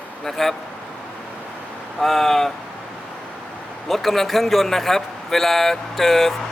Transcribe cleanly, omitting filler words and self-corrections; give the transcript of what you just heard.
นะครับ ลดกำลังเครื่องยนต์นะครับ เวลาเจอ